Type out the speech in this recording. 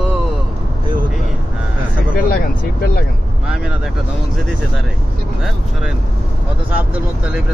Seat belt লাগান, seat belt লাগান। মা আমিনা তো একটা ধমক দিয়েছে তারে, সরেন। অথচ আব্দুল মুত্তালিব।